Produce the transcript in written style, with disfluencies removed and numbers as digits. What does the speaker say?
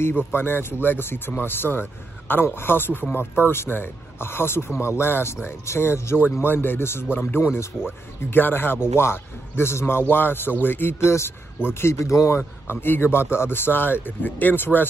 Leave a financial legacy to my son. I don't hustle for my first name. I hustle for my last name. Chance Jordan Monday, this is what I'm doing this for. You gotta have a why. This is my why, so we'll eat this. We'll keep it going. I'm eager about the other side. If you're interested,